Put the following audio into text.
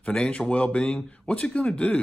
financial well-being? What's it going to do?